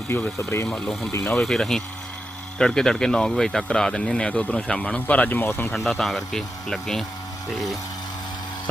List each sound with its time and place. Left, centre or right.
0.1 s speech: left
0.7 s speech: centre; by 5.7 s left
5.7 s speech: centre